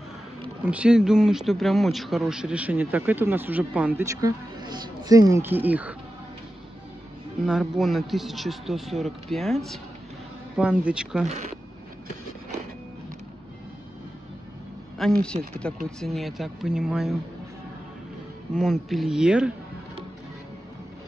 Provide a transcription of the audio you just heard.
Вообще, думаю, что прям очень хорошее решение. Так, это у нас уже пандочка. Ценники их. Нарбона 1145. Пандочка. Они все по такой цене, я так понимаю. Монпельер.